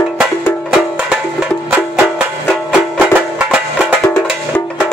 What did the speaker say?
(no speech)